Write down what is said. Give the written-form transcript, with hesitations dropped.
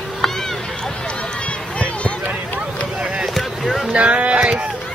Nice.